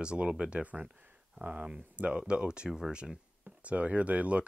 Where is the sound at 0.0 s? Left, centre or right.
Right.